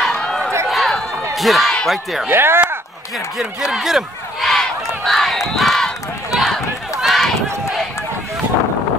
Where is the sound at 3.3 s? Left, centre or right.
Centre.